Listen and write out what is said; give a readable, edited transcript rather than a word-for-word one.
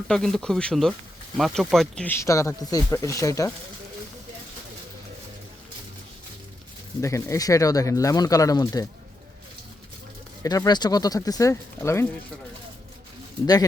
কিন্তু খুবই সুন্দর, মাত্র 35 টাকা থাকতেছে এই শাড়িটা। দেখেন এই শাড়িটাও দেখেন লেমন কালারের মধ্যে। এটার প্রাইসটা কত থাকতেছে আলামিন? দেখেন।